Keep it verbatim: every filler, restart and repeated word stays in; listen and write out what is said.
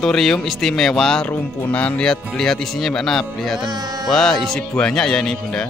Anthurium istimewa rumpunan, lihat lihat isinya Mbak Nap, lihat. Wah, isi banyak ya ini Bunda.